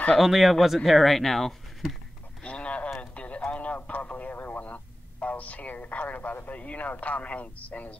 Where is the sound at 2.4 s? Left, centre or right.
Left.